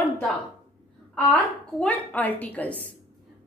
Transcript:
The are called articles.